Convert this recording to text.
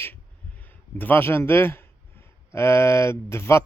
Dwa rzędy, 2.